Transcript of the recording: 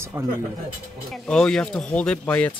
On you. Oh, you have to hold it by its